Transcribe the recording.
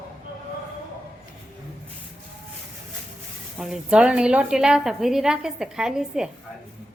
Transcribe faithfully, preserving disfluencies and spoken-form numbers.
ઓલી જળની લોટી લાવે તો ભરી રાખે છે, ખાલી છે.